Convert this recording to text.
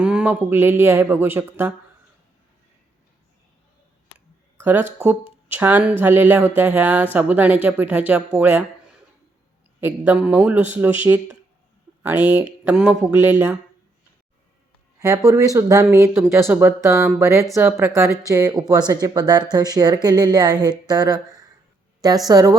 टम्म फुगलेली आहे, बघू शकता. खरंच खूप छान झालेल्या होत्या ह्या साबुदाण्याच्या पिठाच्या पोळ्या, एकदम मऊ लुसलुशीत आणि टम्म फुगलेल्या. ह्यापूर्वीसुद्धा मी तुमच्यासोबत बरेच प्रकारचे उपवासाचे पदार्थ शेअर केलेले आहेत, तर त्या सर्व.